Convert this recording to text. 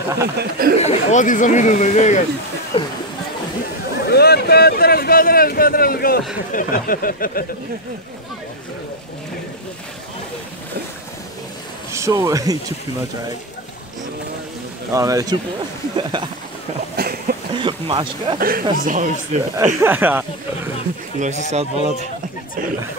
Оди за минута, бегај. Држ го, држ го, држ го. Шо е, чупи на човек. А, не, чупи. Машка? Зависи. Носи се од водата.